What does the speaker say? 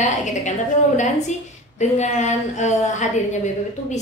Gitu kan. Tapi mudah-mudahan sih dengan hadirnya BPP itu bisa.